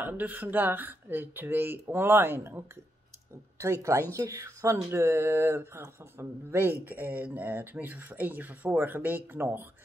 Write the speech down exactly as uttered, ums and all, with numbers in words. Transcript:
Dus vandaag twee online. Twee kleintjes van de, van, van de week. En uh, tenminste eentje van vorige week nog.